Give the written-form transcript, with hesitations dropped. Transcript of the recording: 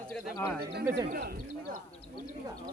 దింపేసేయండి.